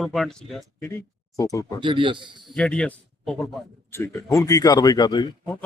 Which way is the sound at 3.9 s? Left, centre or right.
Centre.